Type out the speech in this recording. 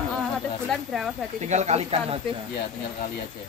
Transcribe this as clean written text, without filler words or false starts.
Satu bulan berapa berarti? Tinggal kalikan aja. Iya, tinggal kali aja.